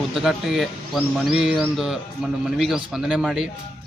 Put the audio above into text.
ಉದ್ಘಾಟನೆಗೆ ಒಂದು ಮನವಿಗೆ ಒಂದು ಸ್ಪಂದನೆ ಮಾಡಿ.